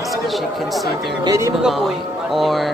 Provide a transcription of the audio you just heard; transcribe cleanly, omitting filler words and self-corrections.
As you can see, they're moving along, or